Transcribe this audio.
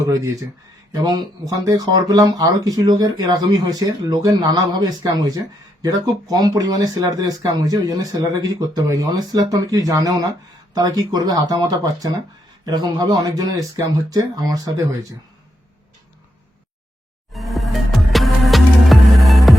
করে দিয়েছে। এবং ওখান থেকে খবর পেলাম আরও কিছু লোকের এরকমই হয়েছে, লোকের নানাভাবে স্ক্যাম হয়েছে, যেটা খুব কম পরিমাণে সেলারদের স্ক্যাম হয়েছে, ওই জন্য সেলাররা কিছু করতে পারেনি। অনেক সেলার তো অনেক কিছু জানেও না, তারা কি করবে হাতা মাথা পাচ্ছে না। এরকমভাবে অনেকজনের স্ক্যাম হচ্ছে, আমার সাথে হয়েছে।